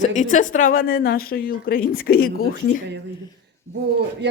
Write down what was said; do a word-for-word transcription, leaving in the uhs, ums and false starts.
І це страва не нашої української кухні. Я вийду. Бо